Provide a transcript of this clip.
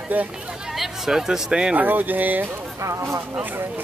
Set the standard. I hold your hand.